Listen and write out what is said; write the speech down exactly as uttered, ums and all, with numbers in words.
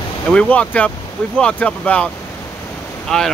And we walked up, we've walked up about, I don't